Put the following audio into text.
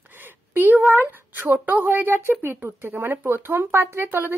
P1 ছোট হয়ে যাচ্ছে P2 থেকে, মানে প্রথম পাত্রের তলদেশ।